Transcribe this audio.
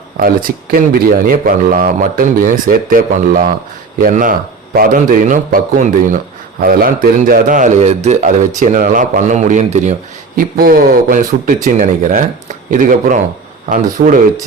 அதில் சிக்கன் பிரியாணியே பண்ணலாம், மட்டன் பிரியாணி சேர்த்தே பண்ணலாம். ஏன்னா பதம் தெரியணும், பக்குவம் தெரியணும். அதெல்லாம் தெரிஞ்சாதான் அதில் எது அதை வச்சு என்னென்னலாம் பண்ண முடியும்னு தெரியும். இப்போது கொஞ்சம் சுட்டுச்சுன்னு நினைக்கிறேன். இதுக்கப்புறம் அந்த சூடை வச்சு.